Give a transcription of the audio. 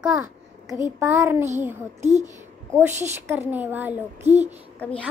का कभी पार नहीं होती, कोशिश करने वालों की कभी।